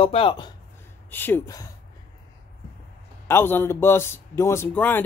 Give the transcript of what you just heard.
Help out. Shoot. I was under the bus doing some grinding.